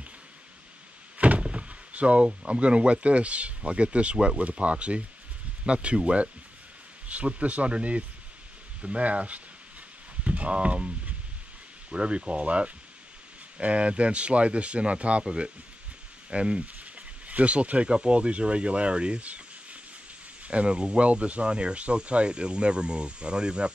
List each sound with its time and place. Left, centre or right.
1.1 s speech: right
10.2 s a sound: right
11.9 s speech: centre